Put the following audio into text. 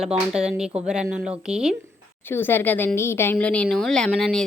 బాగుంటుందండి కొబ్బరి అన్నంలోకి. చూసారు కదండి, ఈ టైంలో నేను లెమన్ అనేది.